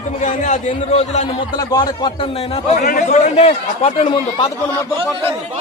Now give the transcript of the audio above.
కానీ అది ఎన్ని రోజులు అన్ని ముద్దల గోడ కొట్టండి అయినా కొట్టండి ముందు 11 ముద్దలు కొట్టండి.